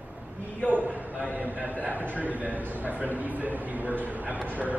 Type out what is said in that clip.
Yo, I am at the Aputure event. This is my friend Ethan. He works with Aputure.